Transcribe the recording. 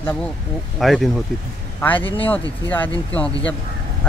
मतलब वो आए दिन होती थी? आए दिन नहीं होती थी, आए दिन क्यों होगी जब।